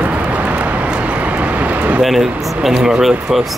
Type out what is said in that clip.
Then and them are really close.